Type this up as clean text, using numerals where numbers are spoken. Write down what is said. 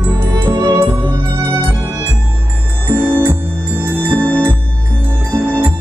(no speech)